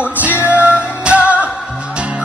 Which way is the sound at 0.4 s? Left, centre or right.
Right.